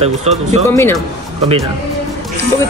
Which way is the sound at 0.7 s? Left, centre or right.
Centre.